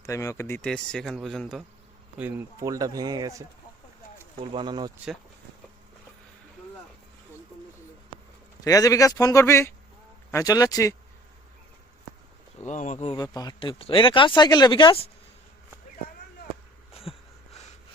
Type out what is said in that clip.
তাই আমি ওকে দিতে এসেছি এখান পর্যন্ত। ওই পোলটা ভেঙে গেছে, পোল বানানো হচ্ছে। ঠিক আছে বিকাশ, ফোন করবি, আমি চলে যাচ্ছি। চলো, আমাকে এবার পাহাড়টা উঠতে। এটা কার সাইকেল রে বিকাশ?